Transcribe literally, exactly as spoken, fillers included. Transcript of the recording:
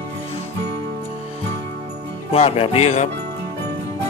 วาดแบบนี้ครับ